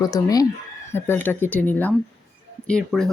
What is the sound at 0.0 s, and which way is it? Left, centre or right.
Speech, centre.